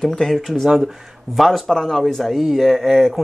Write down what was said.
Tem muita gente utilizando vários Paranauês aí,